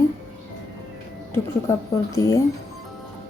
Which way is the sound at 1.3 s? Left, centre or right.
Centre.